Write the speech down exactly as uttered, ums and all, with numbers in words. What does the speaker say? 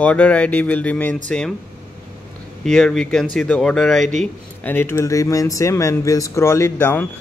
Order I D will remain same. Here we can see the order I D and it will remain same, and we'll scroll it down.